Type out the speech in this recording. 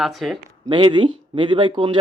আছে মেহেদি। মেহেদি ভাই কোন?